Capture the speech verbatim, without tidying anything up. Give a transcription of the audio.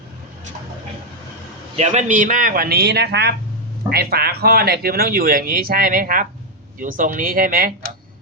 เดี๋ยวมันมีมากกว่านี้นะครับ ไอ้ฝาข้อเนี่ยคือมันต้องอยู่อย่างนี้ใช่ไหมครับ อยู่ทรงนี้ใช่ไหม ครับ